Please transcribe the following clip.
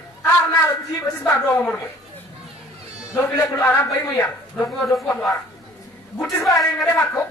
Aar naa la bu fii ba tisbaar doo ma mën a mooy. Doo fi lekk lu araam bay mooy Yàlla, doo fi wax lu araam. Bu tisbaaree nga defaat ko.